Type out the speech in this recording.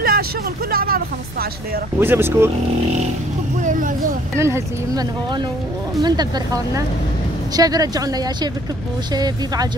لا، الشغل كله على بعضه 15 ليرة. وإذا مسكوك؟ كبوا المازوت. ننهزم من هون ومندبر حالنا، شيء بيرجعوا لنا اياه، شيء بكبوا، شيء بيبعجوا.